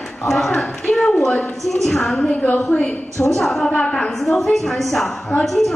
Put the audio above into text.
台长，因为我经常那个会从小到大胆子都非常小，然后经常。